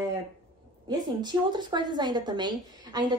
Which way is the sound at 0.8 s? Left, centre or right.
Centre.